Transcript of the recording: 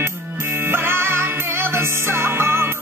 But I never saw.